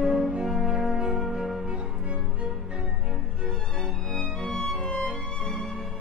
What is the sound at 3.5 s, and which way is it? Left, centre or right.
Music, centre.